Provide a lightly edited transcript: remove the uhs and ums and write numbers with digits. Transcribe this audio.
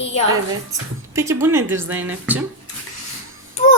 Evet. Peki bu nedir Zeynep'ciğim? Bu.